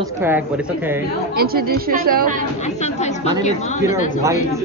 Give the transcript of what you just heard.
Cracked, but it's okay. Introduce yourself. My name is Peter White.